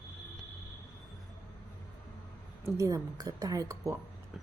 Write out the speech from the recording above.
ഇനി നമുക്ക് താഴേക്ക് പോവാം.